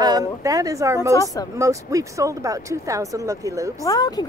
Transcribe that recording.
That is our most, we've sold about 2,000 Lookyloops. Wow,